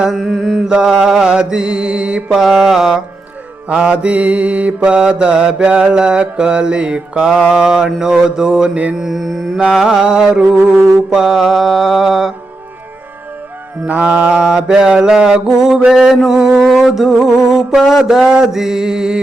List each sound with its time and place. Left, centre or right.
0.0 s mantra: centre
0.3 s mantra: centre
0.6 s mantra: centre
2.3 s mantra: centre
3.7 s mantra: centre
9.0 s mantra: centre
9.7 s mantra: centre
13.8 s mantra: right; by 19.2 s centre